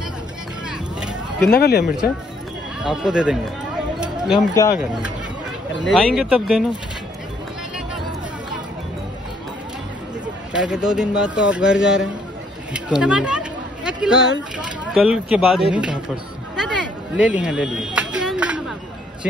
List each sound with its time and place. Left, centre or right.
0.7 s a sound: centre
1.5 s speech: left
2.8 s speech: centre
4.6 s speech: centre
5.9 s speech: centre
10.5 s speech: centre
12.7 s a sound: centre
15.0 s speech: centre
17.2 s a sound: centre